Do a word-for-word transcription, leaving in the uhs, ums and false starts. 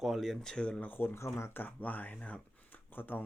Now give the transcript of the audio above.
ก็เรียนเชิญละคนเข้ามากราบไหว้นะครับ ก็ต้อง